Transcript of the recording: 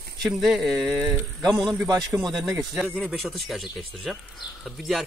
Şimdi Gamo'nun bir başka modeline geçeceğiz. Yine 5 atış gerçekleştireceğim. Tabii bir diğer